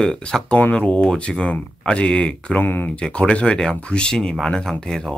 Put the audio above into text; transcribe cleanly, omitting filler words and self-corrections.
사건으로 지금 아직 그런 이제 거래소에 대한 불신이 많은 상태에서.